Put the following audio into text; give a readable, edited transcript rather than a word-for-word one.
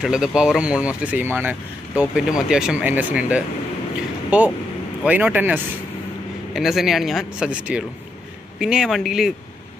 ഉള്ളത്. പവറും almost same ആണ്. ടോപ്പിന്റും അത്യാവശ്യം NSനുണ്ട്. അപ്പോൾ why not NS? NS തന്നെയാണ് ഞാൻ സജസ്റ്റ് ചെയ്യുള്ളൂ. പിന്നെ വണ്ടിയിൽ.